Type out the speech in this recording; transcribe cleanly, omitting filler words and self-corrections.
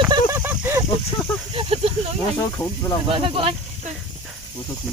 我手控制了，过来，快过来。我手控。